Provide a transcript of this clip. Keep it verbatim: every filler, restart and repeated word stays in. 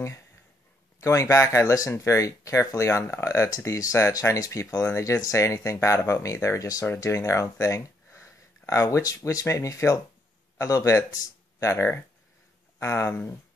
Going back, I listened very carefully on uh, to these uh, Chinese people, and they didn't say anything bad about me. They were just sort of doing their own thing, uh, which which made me feel a little bit better. Um,